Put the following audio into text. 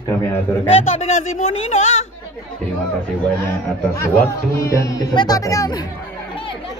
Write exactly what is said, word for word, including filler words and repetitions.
Kami aturkan. Beta dengan si Munino ah. Terima kasih banyak atas waktu dan kesempatannya.